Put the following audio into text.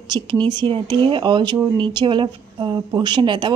चिकनी सी रहती है और जो नीचे वाला पोर्शन रहता है वो।